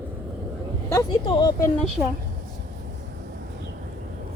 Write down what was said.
Tapos ito open na siya.